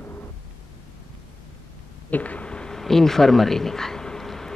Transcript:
एक इन्फर्मरी निकाली।